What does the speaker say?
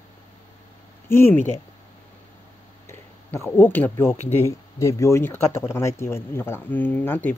いい意味で、なんか大きな病気で病院にかかったことがないって言えばいいのかな。なんて言